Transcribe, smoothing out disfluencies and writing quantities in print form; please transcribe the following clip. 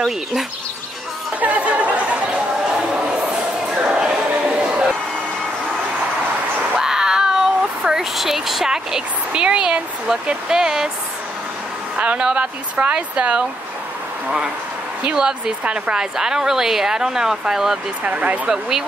Go eat. Wow, first Shake Shack experience. Look at this. I don't know about these fries though. Why? He loves these kind of fries. I don't know if I love these kind of fries, but we